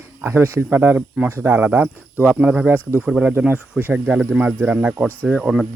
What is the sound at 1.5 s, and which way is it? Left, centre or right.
Speech, right.